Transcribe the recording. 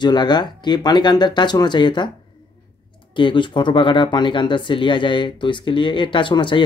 जो लगा कि पानी के अंदर टच होना चाहिए था कि कुछ फोटो वगैरह पानी के अंदर से लिया जाए, तो इसके लिए ये टच होना चाहिए।